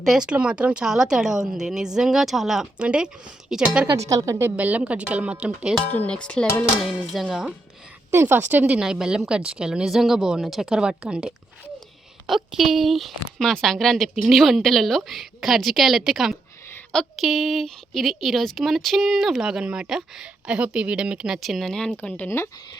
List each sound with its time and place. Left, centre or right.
0.0 s speech: centre
0.3 s a woman's voice: centre
2.7 s a woman's voice: centre
3.9 s a woman's voice: right
4.5 s speech: right
5.8 s speech: left
6.1 s speech: centre
6.8 s a woman's voice: centre
8.1 s a woman's voice: right
8.6 s a woman's voice: centre